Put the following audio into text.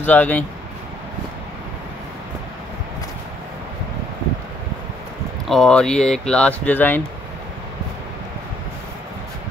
आ गई। और ये एक लास्ट डिज़ाइन।